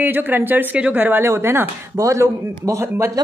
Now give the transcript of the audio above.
जो क्रंचर्स के जो घर वाले होते हैं ना, बहुत लोग, बहुत मतलब।